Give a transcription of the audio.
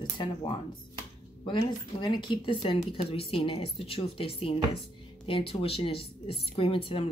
The Ten of Wands. We're gonna keep this in because we've seen it. It's the truth. They've seen this. Their intuition is screaming to them.